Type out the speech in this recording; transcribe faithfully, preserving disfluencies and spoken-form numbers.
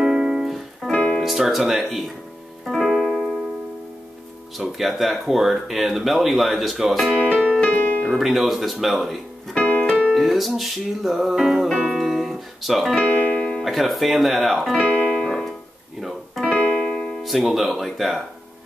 It starts on that E. So we've got that chord, and the melody line just goes, everybody knows this melody. Isn't she lovely? So I kind of fan that out, or, you know, single note like that.